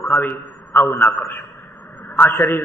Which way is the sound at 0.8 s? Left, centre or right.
Left.